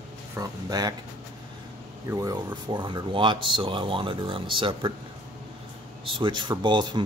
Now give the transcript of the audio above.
Front and back. You're way over 400 watts, so I wanted to run a separate switch for both of them.